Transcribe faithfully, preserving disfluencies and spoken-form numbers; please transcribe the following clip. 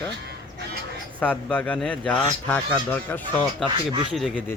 ছাদ বাগানে যা থাকা দরকার সব তার থেকে বেশি রেখে দিয়েছে।